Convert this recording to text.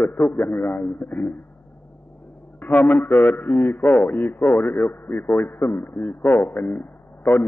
กิดทุกข์อย่างไร พอมันเกิดอีโก้อีโก้หรือ egoism อีโก้เป็นตน